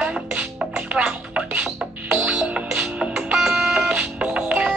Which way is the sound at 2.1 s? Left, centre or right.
Centre.